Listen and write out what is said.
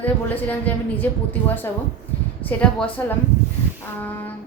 বলেছিলাম যে আমি নিজে পুঁতি বসাবো, সেটা বসালাম।